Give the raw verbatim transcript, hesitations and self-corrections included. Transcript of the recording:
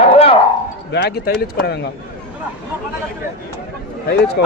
Bag తగిలించుకోవడం ఇంకా తగిలించుకో.